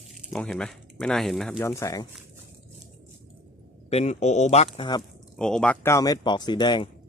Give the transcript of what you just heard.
มองเห็นไหมไม่น่าเห็นนะครับ ย้อนแสง เป็น OO บักนะครับ OO บัก9เม็ดปลอกสีแดง